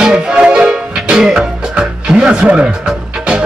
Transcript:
Yeah. Yes, father.